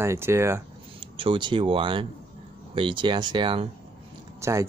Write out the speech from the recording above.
在家，出去玩，回家乡，在。